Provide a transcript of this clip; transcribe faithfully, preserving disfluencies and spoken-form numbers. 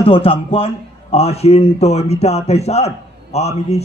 的长官啊，先到米达泰山啊，米。